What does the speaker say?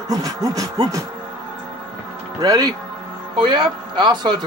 Ready? Oh yeah? I also have to